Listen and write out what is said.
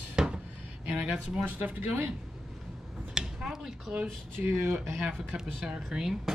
And I got some more stuff to go in. Probably close to a half a cup of sour cream.